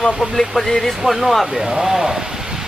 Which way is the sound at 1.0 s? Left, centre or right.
Centre.